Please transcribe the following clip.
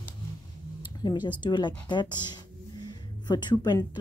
Let me just do it like that. For 2.3.